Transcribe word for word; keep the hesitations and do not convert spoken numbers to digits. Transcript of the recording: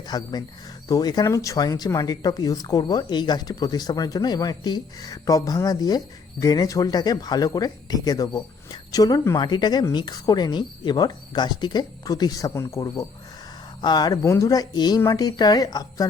থাকবেন। তো এখানে আমি ছয় ইঞ্চি মাটির টব ইউজ করব এই গাছটি প্রতিস্থাপনের জন্য এবং একটি টব ভাঙা দিয়ে ড্রেনেজ হোলটাকে ভালো করে ঢেকে দেবো। চলুন মাটিটাকে মিক্স করে নিই, এবার গাছটিকে প্রতিস্থাপন করব। আর বন্ধুরা, এই মাটিটায় আপনারা